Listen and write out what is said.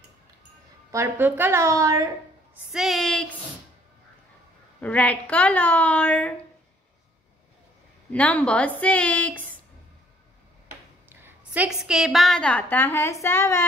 Purple colour 6, red colour number 6। 6 के बाद आता है 7।